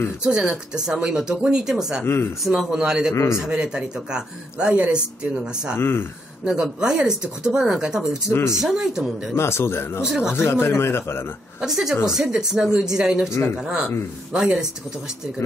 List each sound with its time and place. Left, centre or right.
0.2 s speech: centre
2.0 s a man's voice: left
2.4 s speech: centre
5.8 s a man's voice: left
6.4 s speech: centre
8.3 s a man's voice: left
8.5 s speech: centre
9.3 s a man's voice: left
10.0 s speech: centre
10.3 s a man's voice: left
11.6 s speech: centre